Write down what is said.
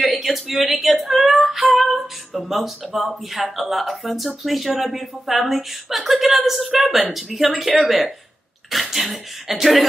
It gets weird, it gets loud. But most of all, we have a lot of fun. So please join our beautiful family by clicking on the subscribe button to become a Care Bear. God damn it. And turning